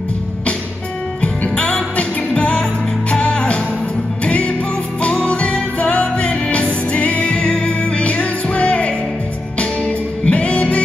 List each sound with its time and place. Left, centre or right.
1.5 s music: left
10.2 s music: left